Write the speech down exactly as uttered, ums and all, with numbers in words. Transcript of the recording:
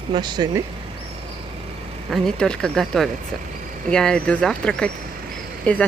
Машины. Они только готовятся. Я иду завтракать и за